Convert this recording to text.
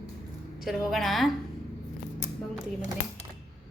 ಚಲೋ ಹೋಗೋಣ. ಬಾಗಿಲು ತೆಗಿ ಮಗನೇ.